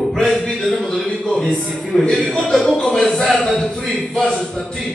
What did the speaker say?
Praise be the name of the living God. Lisifiwe. If you go to the book of Isaiah 33, verses 13.